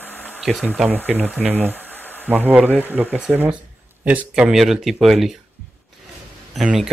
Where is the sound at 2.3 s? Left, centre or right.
Right.